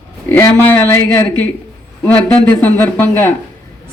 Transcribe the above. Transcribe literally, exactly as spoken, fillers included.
ఏమా ఎలయ్య గారికి వర్ధంతి సందర్భంగా.